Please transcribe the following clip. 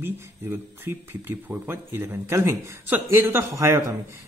354.11 Kelvin. So এই দুটা সহায়ত আমি।